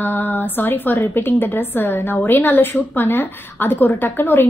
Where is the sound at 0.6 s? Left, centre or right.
Left.